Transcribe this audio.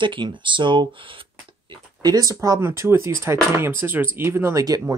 So it is a problem too with these titanium scissors, even though they get more